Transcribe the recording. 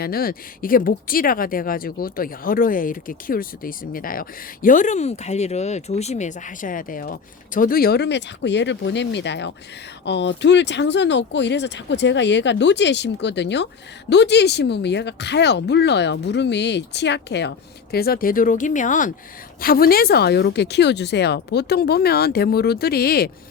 이게 목질화가 돼가지고 또 여러 해 이렇게 키울 수도 있습니다요. 여름 관리를 조심해서 하셔야 돼요. 저도 여름에 자꾸 얘를 보냅니다요. 둘 장소는 없고 이래서 자꾸 제가 얘가 노지에 심거든요. 노지에 심으면 얘가 가요. 물러요. 무름이 취약해요. 그래서 되도록이면 화분에서 이렇게 키워주세요. 보통 보면 대모루들이